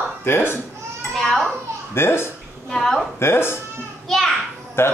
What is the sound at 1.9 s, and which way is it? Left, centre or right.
Speech, left.